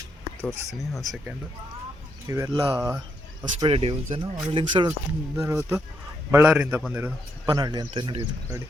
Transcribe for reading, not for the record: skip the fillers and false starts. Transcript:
ತೋರಿಸ್ತೀನಿ ಒಂದು ಸೆಕೆಂಡು. ಇವೆಲ್ಲ ಹೊಸಪೇಟೆ ಡಿವಿಷನು. ಆಮೇಲೆ ಲಿಂಗಸೂರು ಬಂದಿರೋದು ಬಳ್ಳಾರಿಯಿಂದ ಬಂದಿರೋದು, ಉಪ್ಪನಹಳ್ಳಿ ಅಂತ ನಡೆಯೋದು ಗಾಡಿ.